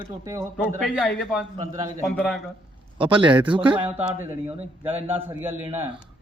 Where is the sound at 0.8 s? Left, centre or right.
Centre.